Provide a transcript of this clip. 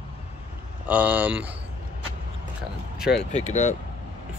Kind of try to pick it up.